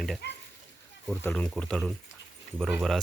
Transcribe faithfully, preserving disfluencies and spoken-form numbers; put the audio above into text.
कुरतडून कुरतडून बरोबर.